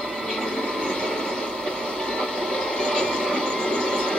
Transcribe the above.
(no speech)